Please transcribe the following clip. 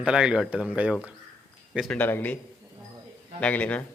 मिनटं लागली वाटतं तुमका योग. 20 मिनटं लागली? लागली ना?